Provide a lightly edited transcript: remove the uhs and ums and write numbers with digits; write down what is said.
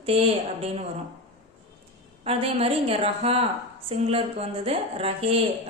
தே அப்படின்னு வரும். அதே மாதிரி இங்கே ரஹா சிங்குலருக்கு வந்தது ரஹே.